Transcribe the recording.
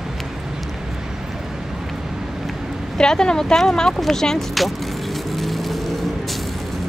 Трябва да намотаваме малко въженцето.